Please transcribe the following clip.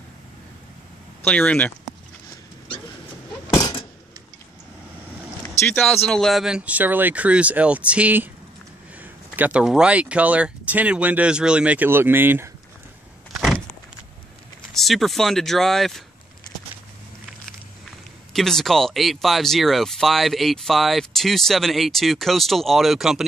Plenty of room there. 2011 Chevrolet Cruze LT. Got the right color. Tinted windows really make it look mean. Super fun to drive. Give us a call, 850-585-2782, Coastal Auto Company.